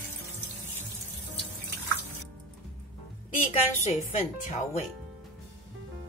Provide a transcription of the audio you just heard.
沥干水分调味。